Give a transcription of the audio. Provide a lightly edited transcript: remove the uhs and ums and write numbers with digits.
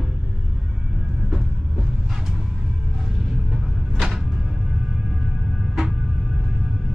(no speech)